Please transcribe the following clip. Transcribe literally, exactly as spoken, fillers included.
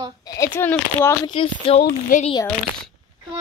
It's one of Guava Juice's old videos.